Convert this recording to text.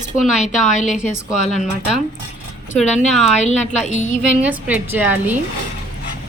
Spoon అయితే oil వేసేసుకోవాలన్నమాట. చూడండి, ఆ ఆయిల్ని అట్లా ఈవెన్గా స్ప్రెడ్ చేయాలి.